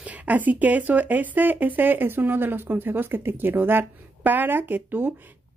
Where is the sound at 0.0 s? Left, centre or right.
Right.